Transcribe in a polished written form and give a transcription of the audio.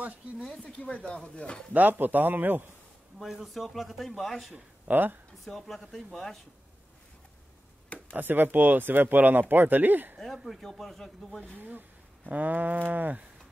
Acho que nem esse aqui vai dar, Rodela. Dá, pô, tava no meu. Mas o seu a placa tá embaixo. Hã? O seu a placa tá embaixo. Ah, você vai pôr ela na porta ali? É, porque o para-choque do Vandinho. Ah.